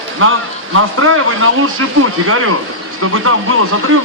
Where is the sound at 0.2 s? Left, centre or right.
Right.